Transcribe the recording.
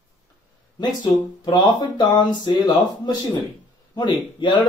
Next, profit on sale of machinery. ನೋಡಿ, ಎರಡು.